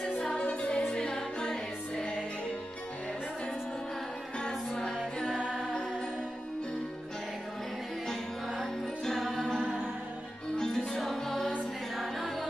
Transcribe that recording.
A veces me aparece, pero es una casualidad. Luego me vengo a encontrar, con tus ojos me dan.